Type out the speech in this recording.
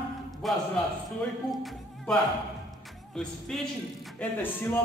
Возврат в стойку, бам. То есть печень — это силовая.